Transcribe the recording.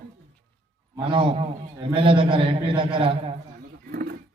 మనం ఎమ్మెల్యే దగ్గర, ఎంపీ దగ్గర.